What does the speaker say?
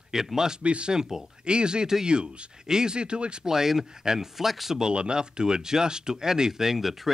It must be simple, easy to use, easy to explain, and flexible enough to adjust to anything the